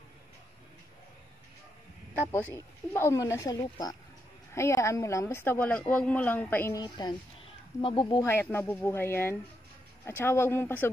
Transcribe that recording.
Tapos, ibaon mo na sa lupa. Hayaan mo lang. Basta wag mo lang painitan. Mabubuhay at mabubuhay yan. At saka wag mong